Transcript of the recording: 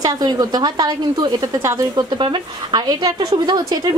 চা তৈরি করতে হয় তারা কিন্তু এটাতে চা তৈরি করতে পারবেন। আর এটা একটা সুবিধা হচ্ছে এটার।